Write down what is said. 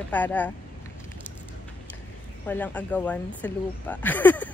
Para walang agawan sa lupa.